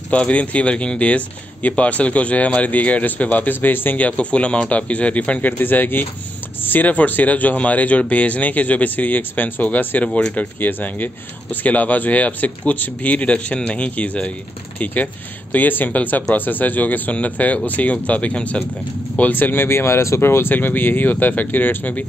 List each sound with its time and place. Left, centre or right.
0.1 s speech: left
5.6 s speech: left
15.5 s speech: left